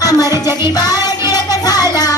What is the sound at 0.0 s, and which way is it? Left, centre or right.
Music, left.